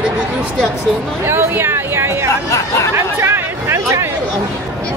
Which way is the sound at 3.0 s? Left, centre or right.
Right.